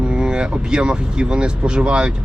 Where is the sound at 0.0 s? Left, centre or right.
Right.